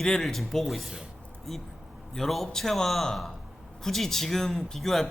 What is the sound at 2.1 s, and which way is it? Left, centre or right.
A man's voice, centre.